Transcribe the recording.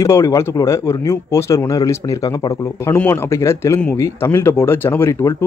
தீபாவளி வாழ்த்துக்களோட ஒரு new poster ஒன்று release பண்ணியிருக்காங்க படக்குழு. ஹனுமான் அப்படிங்கிற தெலுங்கு மூவி தமிழ் டப்போட ஜனவரி 12,